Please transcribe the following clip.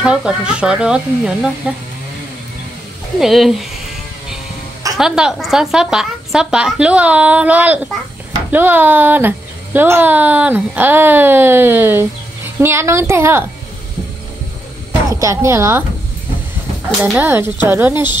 Thâu có số đó tôi nhớ nó nè. Ừ. Sao tao sao bạ lúa lúa lúa nè lúa nè nè ăn uống thế hả? Chỉ cả nè nó. Là nó cho đó nè.